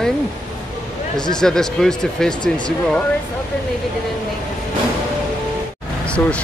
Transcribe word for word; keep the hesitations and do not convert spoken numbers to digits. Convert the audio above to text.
Das ist ja das größte Fest in Cebu. Doors open, maybe they will make So.